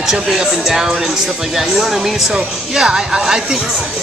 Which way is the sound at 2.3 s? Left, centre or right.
Centre.